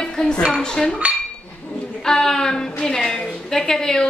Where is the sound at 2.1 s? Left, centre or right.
Centre.